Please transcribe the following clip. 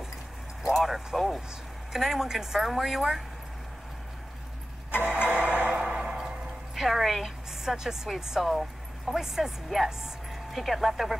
Water, clothes. Can anyone confirm where you were? Perry, such a sweet soul. Always says yes. He'd get leftover.